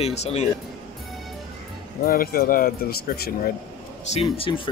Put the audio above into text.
Selling it. I looked at the description, right? Seems.